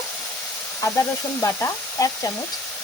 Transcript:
আদা রসুন বাটা 1 চামচ।